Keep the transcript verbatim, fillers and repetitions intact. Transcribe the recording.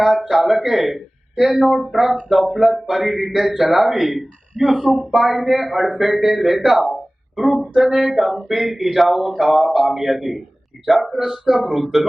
ચાલકે તેનો ટ્રક ગફલતભરી રીતે ચલાવી યુસુફભાઈને અડફેટે લેતા વૃદ્ધને ગંભીર ઈજાઓ થવા પામી હતી. ઈજાગ્રસ્ત વૃદ્ધનું.